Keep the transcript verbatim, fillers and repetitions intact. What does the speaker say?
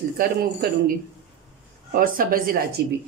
छिलका रिमूव करूँगी और सब्ज़ इलायची भी।